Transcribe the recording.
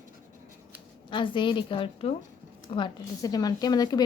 R Z equal to what? জেডের মানটি আমাদেরকে বের।